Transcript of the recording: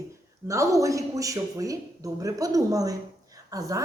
На логіку, щоб ви добре подумали. А зараз